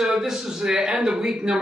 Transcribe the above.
So this is the end of week number